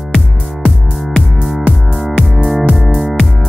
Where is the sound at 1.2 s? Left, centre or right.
Right.